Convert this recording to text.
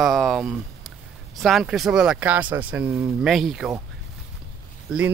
San Cristobal de las Casas in Mexico.